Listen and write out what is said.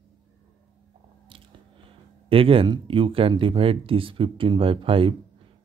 Again you can divide this 15 by 5.